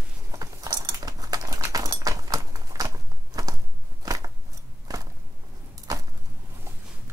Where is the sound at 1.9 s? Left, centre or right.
Right.